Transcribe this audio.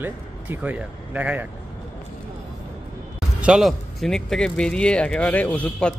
ঠিক হয়ে যাবে, দেখা যাক। চলো ক্লিনিক থেকে বেরিয়ে একেবারে ওষুধপত্র।